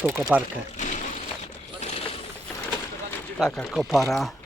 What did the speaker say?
Tą koparkę. Taka kopara.